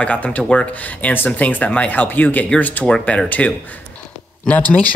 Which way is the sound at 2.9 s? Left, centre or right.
Centre.